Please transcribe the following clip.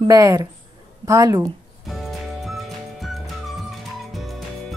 बेर, भालू।